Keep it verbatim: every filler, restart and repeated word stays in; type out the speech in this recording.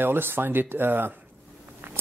I always find it uh,